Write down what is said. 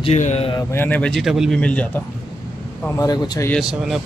यानी वेजिटेबल भी मिल जाता। हमारे को चाहिए 7 अप।